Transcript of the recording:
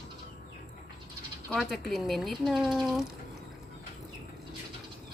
ก็จะกลิ่นเหม็นนิดนึง